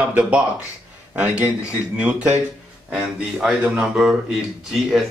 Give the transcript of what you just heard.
Of the box, and again, this is NewTek, and the item number is GS.